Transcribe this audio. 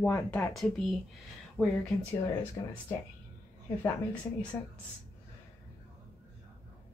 Want that to be where your concealer is going to stay, if that makes any sense.